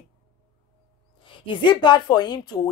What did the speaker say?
Is it bad for him to?